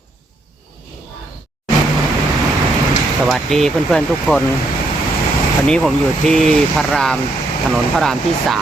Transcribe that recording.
สวัสดีเพื่อนๆทุกคน วันนี้ผมอยู่ที่พระรามถนนพระรามที่